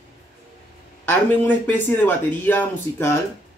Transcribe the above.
Armen una especie de batería musical.